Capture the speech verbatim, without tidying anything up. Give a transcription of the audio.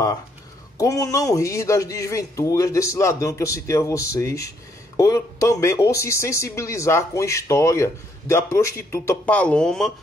Como não rir das desventuras desse ladrão que eu citei a vocês, ou também ou se sensibilizar com a história da prostituta Paloma?